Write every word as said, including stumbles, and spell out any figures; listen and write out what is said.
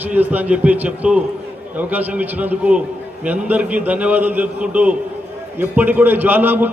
చేస్తా అని చెప్పి చెప్తూ, అవకాశం ఇచ్చినందుకు మీ అందరికీ ధన్యవాదాలు తెలుపుకుంటూ, ఎప్పటికి కూడా ఈ జ్వాలాముఖి.